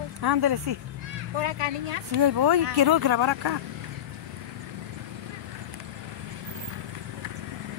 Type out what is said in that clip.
Ándale, sí. Por acá, niña. Sí, ahí voy. Quiero grabar acá.